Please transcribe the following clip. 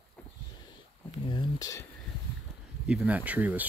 And even that tree was